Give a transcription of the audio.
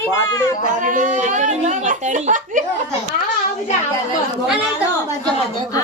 Patdi, Patdi. પાટડીની પતળી.